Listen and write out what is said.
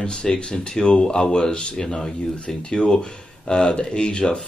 6 until I was in a youth, until the age of